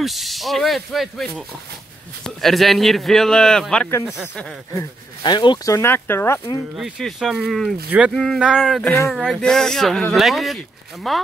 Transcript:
Oh, wait, wait, wait. Er zijn hier veel varkens. En ook zo'n naakte ratten. We see some dretten there, right there. Some black.